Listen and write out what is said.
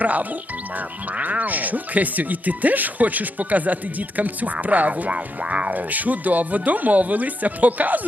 Що, Кесю, і ти теж хочеш показати діткам цю вправу? Чудово, домовилися, показуй.